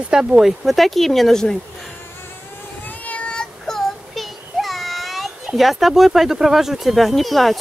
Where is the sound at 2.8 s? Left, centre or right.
Left.